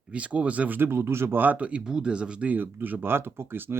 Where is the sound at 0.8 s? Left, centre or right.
Right.